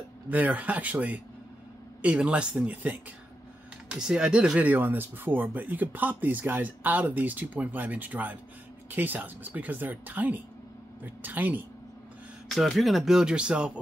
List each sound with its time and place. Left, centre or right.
0.3 s speech: centre
12.4 s speech: centre